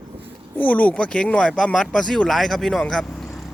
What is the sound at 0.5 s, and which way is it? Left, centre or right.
Speech, left.